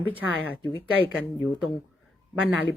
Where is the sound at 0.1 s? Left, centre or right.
Centre.